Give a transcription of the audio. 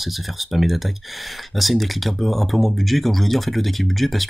C'est de se faire spammer d'attaque. Là, c'est une decklist un peu moins budget. Comme je vous l'ai dit, en fait, le deck est budget parce